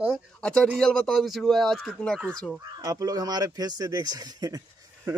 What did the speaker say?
अच्छा रियल बताओ विष्णु भाई, आज कितना खुश हो? आप लोग हमारे फेस से देख सकते हैं।